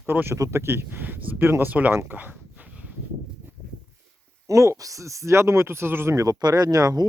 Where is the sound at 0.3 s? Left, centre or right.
Right.